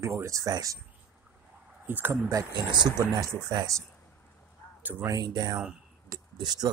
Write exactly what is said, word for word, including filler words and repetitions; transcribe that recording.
Glorious fashion. He's coming back in a supernatural fashion to rain down destruction.